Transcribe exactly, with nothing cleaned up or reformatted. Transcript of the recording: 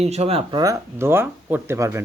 তিন সময় আপনারা দোয়া করতে পারবেন।